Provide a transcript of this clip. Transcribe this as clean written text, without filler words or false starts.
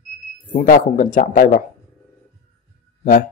Chúng ta không cần chạm tay vào. Đây.